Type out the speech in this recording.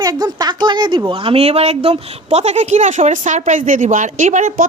একদম তাক লাগাই দিব। আমি এবার একদম পতাকা কিনা সবার সারপ্রাইজ দিয়ে দিব। আর এবারে।